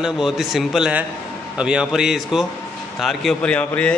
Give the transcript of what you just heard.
बहुत ही सिंपल है। अब यहाँ पर ये इसको तार के ऊपर यहाँ पर ये।